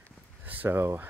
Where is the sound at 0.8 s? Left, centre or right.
Right.